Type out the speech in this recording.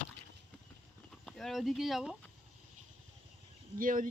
এবার ওদিকে যাব, গিয়ে ওদিকে।